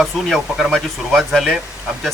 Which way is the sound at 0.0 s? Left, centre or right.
Centre.